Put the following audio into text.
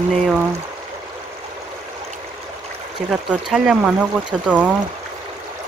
있네요. 제가 또 촬영만 하고 저도.